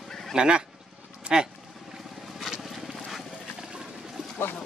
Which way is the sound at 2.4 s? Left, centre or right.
Centre.